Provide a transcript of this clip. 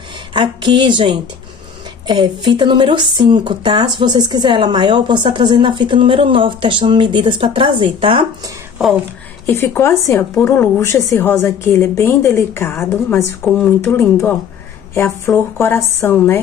Aqui, gente, é fita número 5, tá? Se vocês quiserem ela maior, eu posso estar trazendo a fita número 9, testando medidas pra trazer, tá? Ó, e ficou assim, ó, puro luxo. Esse rosa aqui, ele é bem delicado, mas ficou muito lindo, ó. É a flor coração, né?